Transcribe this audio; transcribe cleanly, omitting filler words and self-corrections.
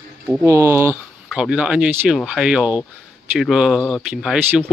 不过考虑到安全性，还有这个品牌新。